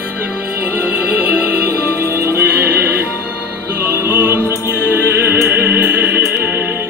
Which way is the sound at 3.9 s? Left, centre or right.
Right.